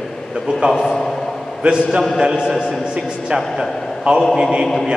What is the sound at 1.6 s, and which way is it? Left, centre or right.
Speech, right.